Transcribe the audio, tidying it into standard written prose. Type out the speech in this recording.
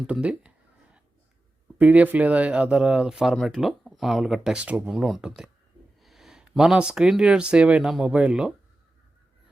ఉంటుంది. పీడిఎఫ్ లేదా అదర్ ఫార్మేట్లో మామూలుగా టెక్స్ట్ రూపంలో ఉంటుంది. మన స్క్రీన్ రీడర్స్ ఏవైనా మొబైల్లో.